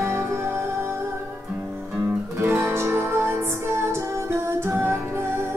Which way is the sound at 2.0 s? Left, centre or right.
Right.